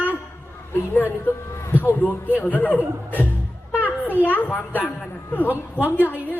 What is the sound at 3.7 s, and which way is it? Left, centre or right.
Children playing, left.